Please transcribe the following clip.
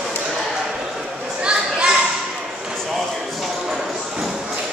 It's all good. It's all good.